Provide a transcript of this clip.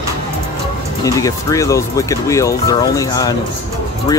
Need to get 3 of those wicked wheels. They're only on